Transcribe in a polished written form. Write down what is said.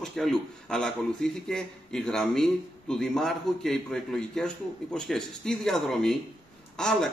Και αλλού. Αλλά ακολουθήθηκε η γραμμή του Δημάρχου και οι προεκλογικές του υποσχέσεις. Στη διαδρομή άλλαξε.